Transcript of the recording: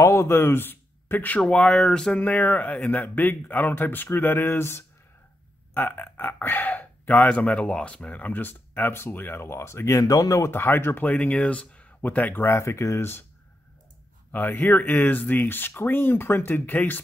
All of those picture wires in there and that big, I don't know what type of screw that is. Guys, I'm at a loss, man. I'm just absolutely at a loss. Again, don't know what the hydroplating is, what that graphic is. Here is the screen printed case